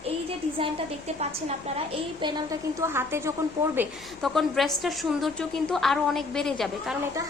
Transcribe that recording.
এই যে ডিজাইনটা দেখতে পাচ্ছেন আপনারা, এই প্যানেলটা কিন্তু হাতে যখন পড়বে তখন ড্রেসটার সৌন্দর্য কিন্তু আরো অনেক বেড়ে যাবে, কারণ এটা।